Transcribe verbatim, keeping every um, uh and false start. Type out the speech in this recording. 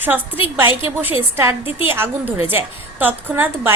সস্ত্রীক বাইকে বসে স্টার্ট দিতেই আগুন ধরে যায়। তৎক্ষণাৎ।